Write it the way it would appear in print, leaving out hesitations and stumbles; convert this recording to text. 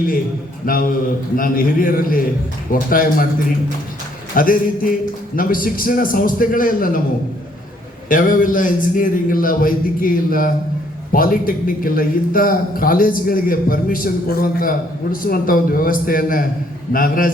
ಇಲ್ಲಿ ನಾನು ಹಿರಿಯರಲ್ಲಿ ಒತ್ತಾಯ ಮಾಡ್ತೀನಿ. ಅದೇ ರೀತಿ ನಮ್ಮ ಶಿಕ್ಷಣ ಸಂಸ್ಥೆಗಳೇ ಇಲ್ಲ. ನಾವು ಯಾವ್ಯಾವಿಲ್ಲ, ಇಂಜಿನಿಯರಿಂಗ್ ಇಲ್ಲ, ವೈದ್ಯಕೀಯ ಇಲ್ಲ, ಪಾಲಿಟೆಕ್ನಿಕ್ ಇಲ್ಲ. ಇಂಥ ಕಾಲೇಜ್ಗಳಿಗೆ ಪರ್ಮಿಷನ್ ಕೊಡುವಂಥ, ಕೊಡಿಸುವಂಥ ಒಂದು ವ್ಯವಸ್ಥೆಯನ್ನು ನಾಗರಾಜ್.